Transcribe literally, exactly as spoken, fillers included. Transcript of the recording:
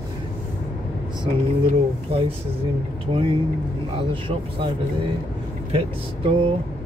Some little places in between, other shops over there, pet store.